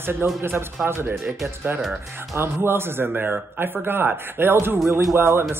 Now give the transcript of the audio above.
Said no because I was closeted. It gets better. Who else is in there? I forgot. They all do really well in the